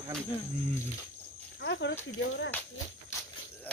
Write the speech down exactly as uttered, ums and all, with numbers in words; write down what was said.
আমাৰ ঘৰত ভিডিঅ' কৰা আছে।